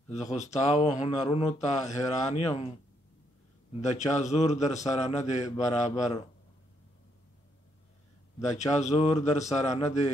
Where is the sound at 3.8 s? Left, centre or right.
Left.